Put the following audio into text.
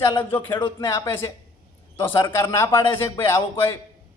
ચાલક જો ખેડૂતને આપે છે તો સરકાર ના પાડે છે કે ભાઈ આવું કોઈ.